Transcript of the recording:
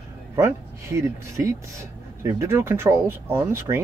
Front heated seats. So you have digital controls on the screen.